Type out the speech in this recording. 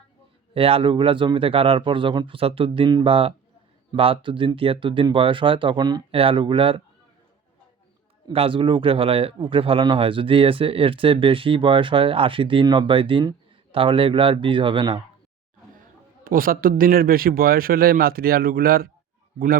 এই আলুগুলা জমিতে গাড়ার পর যখন 75 দিন বা 72 দিন 73 দিন বয়স হয়, তখন এই আলুগুলার গাছগুলো উপড়ে ফেলানো হয়। যদি এর চেয়ে বেশি বয়স হয়, 80 দিন 90 দিন, তাহলে এগুলো আর বীজ হবে না। 75 দিনের বেশি বয়স হলে মাতৃ আলুগুলার গুণা।